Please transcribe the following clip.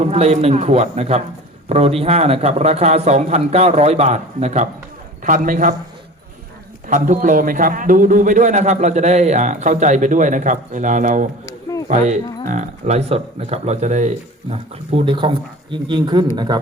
คุณเปรม1ขวดนะครับ โปรที่5นะครับ ราคา 2,900 บาทนะครับ ทันไหมครับ ทันทุกโปรไหมครับ ดูไปด้วยนะครับ เราจะได้เข้าใจไปด้วยนะครับ เวลาเรา ไป ไลฟ์สดนะครับ เราจะได้นะพูดได้คล่องยิ่งยิ่งขึ้นนะครับ